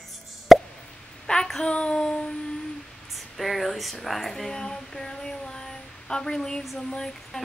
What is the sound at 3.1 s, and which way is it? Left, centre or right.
A woman's voice, centre.